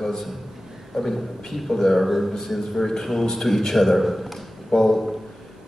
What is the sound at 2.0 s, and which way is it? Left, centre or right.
Speech, centre.